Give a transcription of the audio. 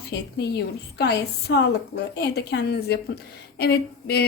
Afiyetle yiyoruz. Gayet sağlıklı. Evde kendiniz yapın. Evet.